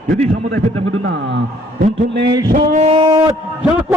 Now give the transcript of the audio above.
যদি সমতায় ফিরতাম, কিন্তু না, কন্ট্রোল নেই, শট।